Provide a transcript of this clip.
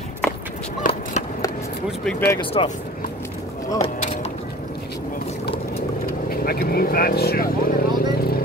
Who's big bag of stuff? I can move that shit.